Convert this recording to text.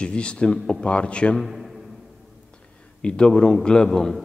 Rzeczywistym oparciem i dobrą glebą.